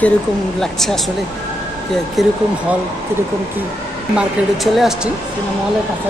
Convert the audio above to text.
কীরকম লাগছে আসলে, কীরকম হল, কীরকম কি। মার্কেটে চলে আসছি সিনেমা হলের কাছে।